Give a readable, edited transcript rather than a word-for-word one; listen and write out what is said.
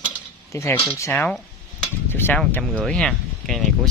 Tiếp theo số 6, số 6 150 ha. Cây này của.